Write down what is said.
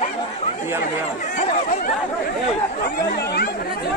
తీయాలి.